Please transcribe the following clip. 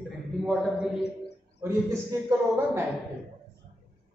Drinking water के लिए, और ये किसके इक्वल होगा? 9 के।